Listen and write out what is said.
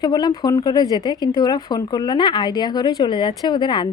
বললাম ফোন করে যেতে, কিন্তু ওরা ফোন করলো না, আইডিয়া করে চলে যাচ্ছে ওদের।